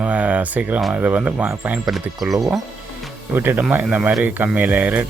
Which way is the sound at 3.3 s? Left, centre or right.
Right.